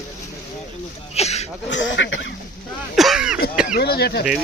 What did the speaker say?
23.